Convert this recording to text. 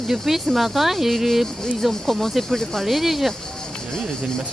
Depuis ce matin, ils ont commencé à préparer déjà. Oui, les animations.